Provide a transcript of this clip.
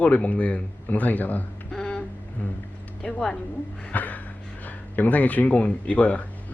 를 먹는 영상이잖아. 응. 대구 아니고? 영상의 주인공은 이거야.